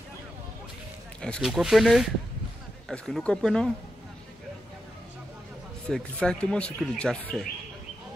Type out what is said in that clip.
Est-ce que vous comprenez? Est-ce que nous comprenons? C'est exactement ce que le diable fait.